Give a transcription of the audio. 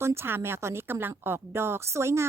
ต้นชาแมวตอนนี้กำลังออกดอกสวยงาม